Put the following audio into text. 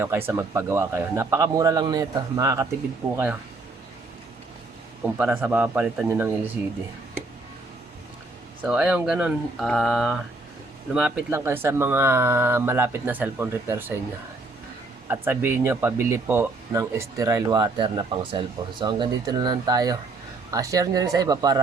Kaysa magpagawa kayo. Napakamura lang nito. Makakatipid po kayo kumpara sa papalitan nyo ng LCD. So ayun, ganun. Lumapit lang kayo sa mga malapit na cellphone repair sa inyo. At sabihin nyo, pabili po ng sterile water na pang cellphone. So hanggang dito na lang tayo. Share nyo rin sa iba para